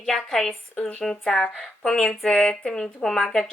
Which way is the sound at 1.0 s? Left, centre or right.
Centre.